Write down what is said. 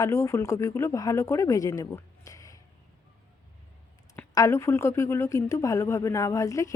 আলু ও ফুলকপিগুলো ভালো করে ভেজে নেব। আলু ফুলকপিগুলো কিন্তু ভালোভাবে না ভাজলে।